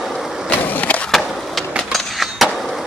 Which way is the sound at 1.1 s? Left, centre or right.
Centre.